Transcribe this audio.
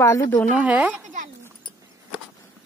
बालू दोनों है।